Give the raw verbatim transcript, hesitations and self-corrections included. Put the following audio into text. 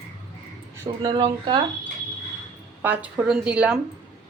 শুকনো লঙ্কা, পাঁচ ফোড়ন দিলাম।